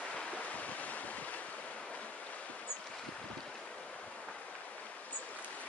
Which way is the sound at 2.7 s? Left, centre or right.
Left.